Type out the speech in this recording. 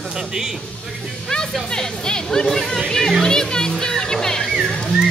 Indeed. House of Fist. And who do we have here? What do you guys do in your band?